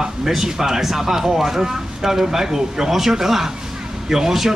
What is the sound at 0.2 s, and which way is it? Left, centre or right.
A man's voice, centre.